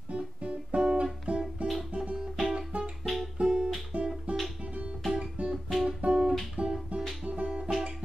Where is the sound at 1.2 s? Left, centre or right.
Right.